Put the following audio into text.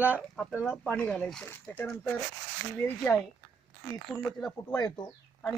आपल्याला पाणी घालायचं आहे. त्याच्यानंतर जी वेल जी आहे ती इथून मग तिला फुटवा येतो आणि.